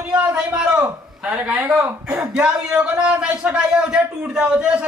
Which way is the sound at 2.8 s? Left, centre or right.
Centre.